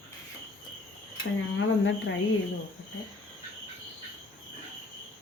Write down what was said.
അപ്പം ഞങ്ങളൊന്ന് ട്രൈ ചെയ്ത് നോക്കട്ടെ.